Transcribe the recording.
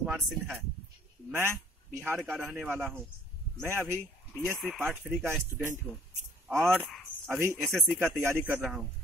कुमार सिंह है। मैं बिहार का रहने वाला हूँ। मैं अभी BSc part 3 का स्टूडेंट हूँ और अभी SSC का तैयारी कर रहा हूँ।